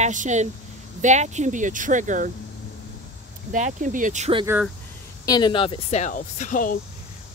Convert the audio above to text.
That can be a trigger. That can be a trigger in and of itself. So